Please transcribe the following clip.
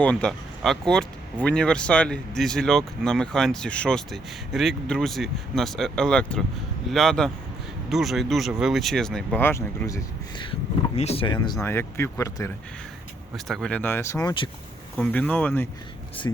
Honda Accord в універсалі, дизельок на механіці, шостий рік, друзі, у нас електроляда. Дуже і дуже величезний багажник, друзі. Місця, я не знаю, як пів квартири. Ось так виглядає салончик, комбінований.